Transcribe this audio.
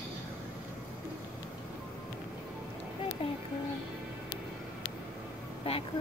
Hi, Batgirl. Batgirl.